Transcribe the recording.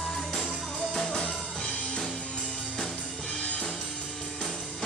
(no speech)